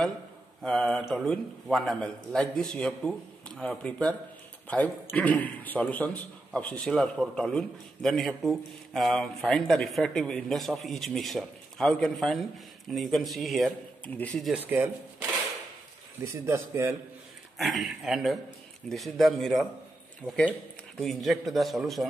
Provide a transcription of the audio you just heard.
Ml, toluene 1 ml. Like this you have to prepare 5 solutions of CClR4 toluene. Then you have to find the refractive index of each mixture. How you can find? You can see here, this is a scale, this is the scale and this is the mirror. Okay, to inject the solution.